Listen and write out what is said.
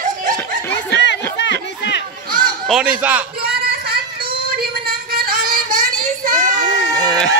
Nisa, Nisa, Nisa. Oh, Nisa. Juara 1 dimenangkan oleh Mbak Nisa.